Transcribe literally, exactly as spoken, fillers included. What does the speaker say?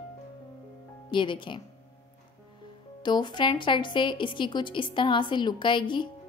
ये देखें, तो फ्रंट साइड से इसकी कुछ इस तरह से लुक आएगी।